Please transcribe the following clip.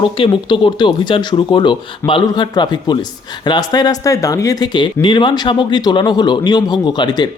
সড়ককে মুক্ত করতে অভিযান শুরু করল বালুরঘাট ট্রাফিক পুলিশ। রাস্তায় রাস্তায় দাঁড়িয়ে থেকে নির্মাণ সামগ্রী তোলানো হলো নিয়মভঙ্গকারীদের।